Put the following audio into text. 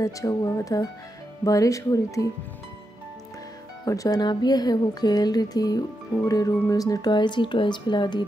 अच्छा हुआ था, बारिश हो रही थी और जो अनाबिया है वो खेल रही थी पूरे रूम में, उसने टॉयज़ ही टॉयज़ फैला दी।